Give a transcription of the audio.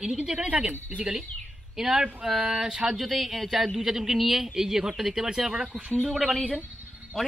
ইনি কিন্তু এখানেই থাকেন বেসিক্যালি। এনার সাহায্যতেই দু চারজনকে নিয়ে এই যে ঘরটা দেখতে পাচ্ছেন আপনারা, খুব সুন্দর করে বানিয়েছেন। অনেক।